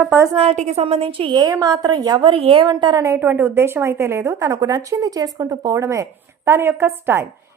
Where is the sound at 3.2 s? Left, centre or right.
Right.